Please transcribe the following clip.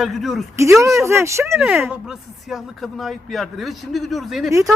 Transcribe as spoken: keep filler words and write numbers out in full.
Gidiyoruz. İnşallah- Gidiyor muyuz ya? Şimdi mi? İnşallah burası siyahlı kadına ait bir yerdir. Evet, şimdi gidiyoruz Zeynep. İyi.